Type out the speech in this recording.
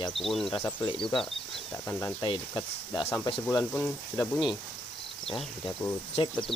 Aku pun rasa pelik juga, takkan rantai dekat tak sampai sebulan pun sudah bunyi ya. Jadi aku cek betul.